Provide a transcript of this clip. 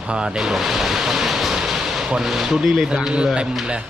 พอในหลวงสวรรคตคน ชุดนี้เลยดังเลย เต็มเลย